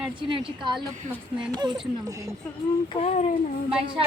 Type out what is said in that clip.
నడిచి నడిచి కాళ్ళు నొప్పులు వస్తున్నాయని కూర్చున్నాం ఫ్రెండ్స్. మహిషా.